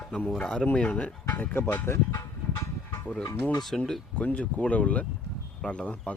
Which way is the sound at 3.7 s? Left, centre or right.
Centre.